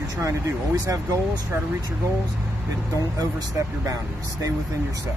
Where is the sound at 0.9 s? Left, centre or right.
Right.